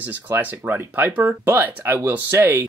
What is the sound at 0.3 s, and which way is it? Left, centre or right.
Speech, right.